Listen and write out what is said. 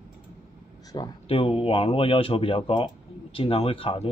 是吧？对网络要求比较高，经常会卡顿。